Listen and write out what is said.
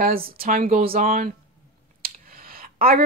As time goes on. I